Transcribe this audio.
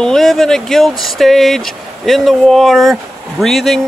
Live in a gilled stage in the water, breathing